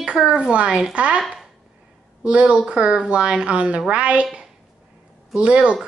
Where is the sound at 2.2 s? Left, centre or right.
Right.